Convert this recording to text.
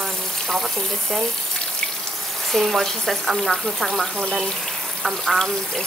Es dauert ein bisschen. Deswegen wollte ich das erst am Nachmittag machen und dann am Abend.